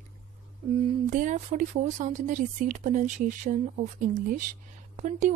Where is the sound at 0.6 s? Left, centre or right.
Right.